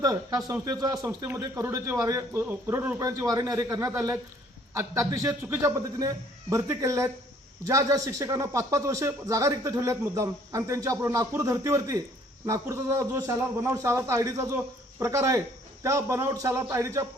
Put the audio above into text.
तर ह्या संस्थेमध्ये करोडो रुपयांची वारेनारे करण्यात आले आहेत. अतिशय चुकीच्या पद्धतीने भरती केलेल्या आहेत. ज्या ज्या शिक्षकांना 5-5 वर्षे जागा रिक्त ठेवल्या आहेत मुद्दाम आणि त्यांच्या नागपूर धर्तीवरती नागपूरचा जो शाला बनावट शालार्थ आयडीचा जो प्रकार आहे, त्या बनावट शालार्थ आयडीच्या.